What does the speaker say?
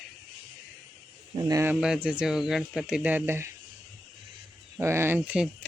અને આ બાજુ જો ગણપતિ દાદા. હવે અહીંથી.